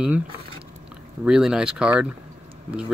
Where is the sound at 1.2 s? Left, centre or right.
Centre.